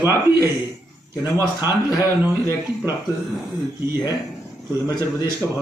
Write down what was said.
जवाब भी है ये कि 9वां स्थान जो है उन्होंने रैंकिंग प्राप्त की है, तो हिमाचल प्रदेश का बहुत।